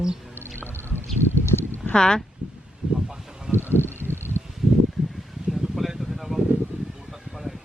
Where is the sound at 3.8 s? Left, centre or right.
Right.